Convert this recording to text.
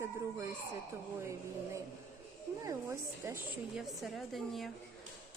Другої світової війни. Ну і ось те, що є всередині.